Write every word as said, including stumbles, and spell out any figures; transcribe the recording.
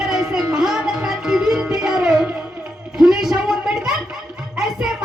ऐसे महान क्रांतिवीर थे यारो. फुले शाहू आंबेडकर ऐसे.